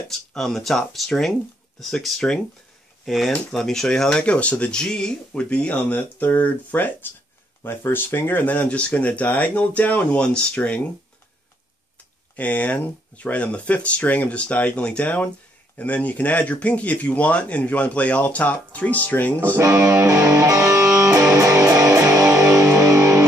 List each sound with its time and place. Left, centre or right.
0.3 s speech: centre
12.4 s speech: left
19.6 s music: right